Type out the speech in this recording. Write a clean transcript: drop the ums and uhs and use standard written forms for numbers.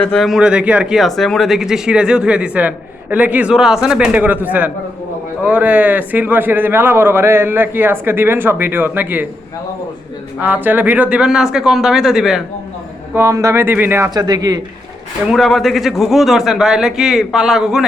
তো মুড়ে দেখি আর কি আছে। মুড়ে দেখি যে সিরাজেও ধুয়ে দিছেন, এলে কি জোড়া আছে না বেন্ডে করে থুছেন? ওরে সিলভার সিরাজে মেলা বড় বারে, এলে কি আজকে দিবেন সব ভিডিও নাকি? আচ্ছা, এলে ভিডিও দিবেন না আজকে? কম দামে তো দিবেন? কম দামে দিবি না। আচ্ছা দেখি, এ মুড়ে আবার দেখেছি ঘুঘু ধরছেন ভাই, এলে কি পালা ঘুঘু?